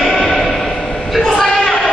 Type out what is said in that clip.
Chi posso dire?